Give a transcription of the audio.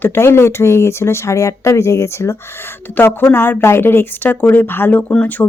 এতটাই লেট হয়ে গেছিলো, 8:30 বেজে গেছিলো। তো তখন আর ব্রাইডের এক্সট্রা করে ভালো কোনো ছবি।